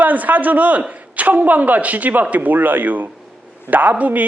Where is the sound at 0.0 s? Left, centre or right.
Right.